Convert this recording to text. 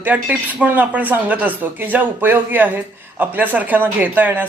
त्या टिप्स म्हणून आपण सांगत असतो की ज्या उपयोगी आहेत आपल्यासारख्यांना घेता येण्यास.